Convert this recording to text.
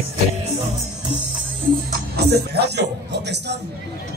Gallo, ¿dónde están?